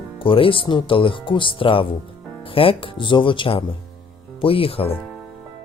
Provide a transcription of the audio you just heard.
корисну та легку страву – хек з овочами. Поїхали!